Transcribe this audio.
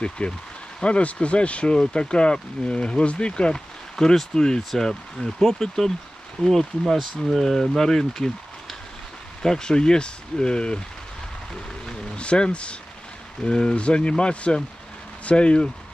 Треба сказати, що така гвоздика користується попитом, от, у нас на ринку. Так що є сенс займатися цією.